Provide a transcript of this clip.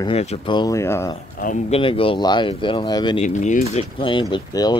Here at Chipotle, I'm gonna go live. They don't have any music playing, but they always.